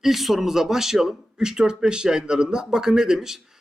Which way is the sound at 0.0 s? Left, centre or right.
Centre.